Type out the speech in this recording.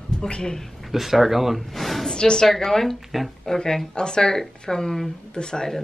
Okay. Just start going. Just start going? Yeah. Okay, I'll start from the side.